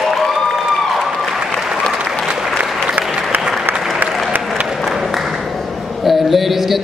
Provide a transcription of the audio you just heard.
And ladies, get